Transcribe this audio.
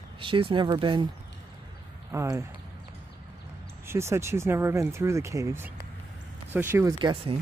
She's never been, she said she's never been through the caves, so she was guessing.